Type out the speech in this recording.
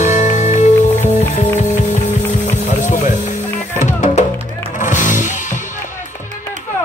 Ευχαριστούμε.